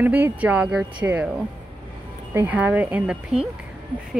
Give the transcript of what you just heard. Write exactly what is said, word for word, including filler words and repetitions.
Gonna be a jogger too. They have it in the pink. Let's see.